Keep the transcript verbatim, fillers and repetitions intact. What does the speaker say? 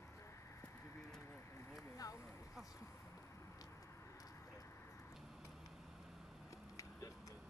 Ik heb hier een, een hele... Nou,